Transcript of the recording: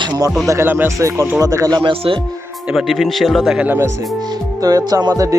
Motor দেখাইলাম আছে, controller দেখাইলাম আছে, এবার ডিফারেন্সিয়ালও দেখাইলাম আছে। তো হচ্ছে আমাদের।